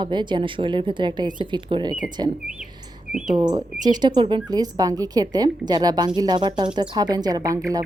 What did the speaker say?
হবে যেন শরীরের ভেতরে একটা এসি ফিট করে রেখেছেন। তো চেষ্টা করবেন প্লিজ বাঙ্গি খেতে। যারা বাঙ্গি লাভার তারা তো খাবেন, যারা বাঙ্গি লাভার।